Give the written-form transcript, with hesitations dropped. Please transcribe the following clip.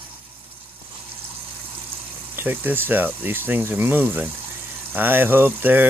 Check this out. These things are moving. I hope they're